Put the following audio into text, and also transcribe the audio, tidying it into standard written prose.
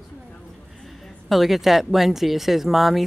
Oh, look at that onesie. It says Mommy